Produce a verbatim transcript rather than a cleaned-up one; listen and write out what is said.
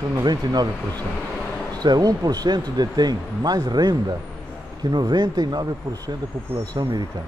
noventa e nove por cento. Isto é, um por cento detém mais renda que noventa e nove por cento da população americana.